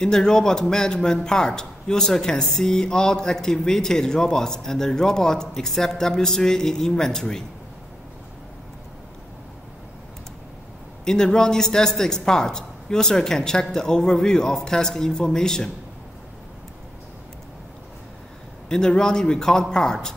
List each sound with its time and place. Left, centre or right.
0.0 s a man's voice: centre
11.1 s a man's voice: centre
18.7 s a man's voice: centre